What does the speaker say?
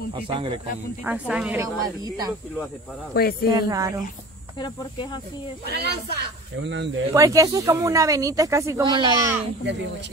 A sangre con... A sangre. Pues sí. Qué raro. Pero ¿por qué es así? Es una andera. Porque así es como una venita, es casi como la de...